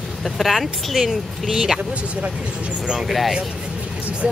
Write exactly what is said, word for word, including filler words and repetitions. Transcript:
Der Franzl in Flieger. Frankreich.